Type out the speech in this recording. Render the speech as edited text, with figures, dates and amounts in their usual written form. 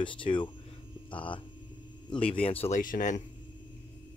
To leave the insulation in.